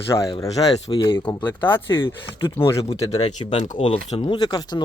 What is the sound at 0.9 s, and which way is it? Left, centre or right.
Speech, left.